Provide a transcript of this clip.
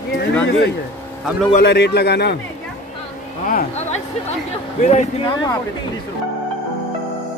हम लोग वाला रेट लगाना। हाँ।